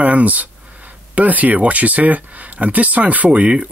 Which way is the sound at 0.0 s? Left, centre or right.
Right.